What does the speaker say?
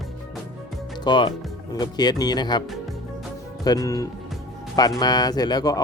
ก็เหมือนกับเคสนี้นะครับ เพิ่น ปั่นมาเสร็จแล้วก็